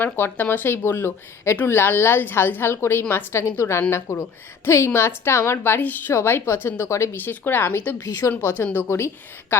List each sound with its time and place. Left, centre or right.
0.0 s a woman's voice: left